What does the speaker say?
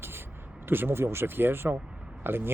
Którzy mówią, że wierzą, ale nie.